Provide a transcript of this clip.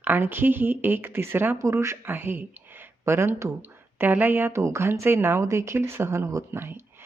आणखीही एक तिसरा पुरुष आहे, परंतु त्याला या दोघांचे नाव देखील सहन होत नाही.